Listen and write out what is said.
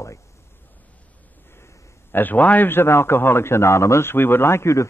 As wives of Alcoholics Anonymous, we would like you to